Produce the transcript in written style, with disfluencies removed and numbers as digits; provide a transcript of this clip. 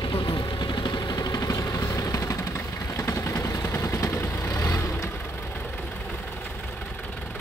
(no speech)